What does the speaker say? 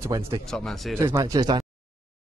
To Wednesday. Top man, see you. Cheers, mate. Cheers, Dan.